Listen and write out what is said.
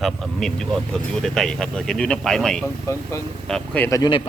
ครับ มิ่มอยู่ เผิ้งอยู่ใต้ๆ ครับ เห็นอยู่ในปลายไม้ เผิ้ง เผิ้ง เผิ้ง ครับ เคยเห็นแต่อยู่ใน